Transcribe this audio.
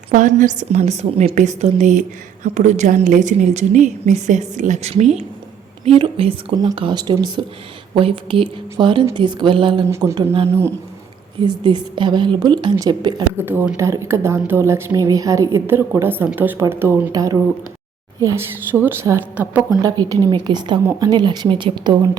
Foreigners మనసు మెప్పిస్తుంది. అప్పుడు John లేచి నిల్చుని, మిస్సెస్ లక్ష్మి, మీరు వేసుకున్న కాస్ట్యూమ్స్ వైఫ్కి ఫారెన్ తీసుకువెళ్ళాలనుకుంటున్నాను, is this available అని చెప్పి అడుగుతూ ఉంటారు. ఇక దాంతో లక్ష్మి, విహారీ ఇద్దరు కూడా సంతోషపడుతూ ఉంటారు. Yes sure sir, తప్పకుండా వీటిని మీకు ఇస్తాము అని లక్ష్మి చెప్తూ ఉంటుంది.